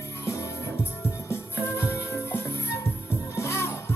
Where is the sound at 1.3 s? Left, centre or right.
Left.